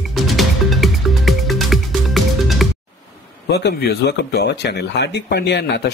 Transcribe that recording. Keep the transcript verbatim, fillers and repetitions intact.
Welcome viewers, welcome to our channel. Hardik Pandya and Natasha.